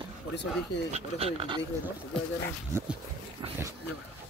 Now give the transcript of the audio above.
Por eso dije, no, pues ya no.